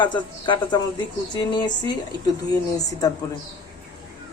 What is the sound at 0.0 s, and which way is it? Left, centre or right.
Speech, centre.